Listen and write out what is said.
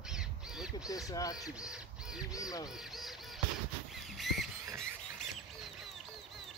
Look at this action. 3D mode.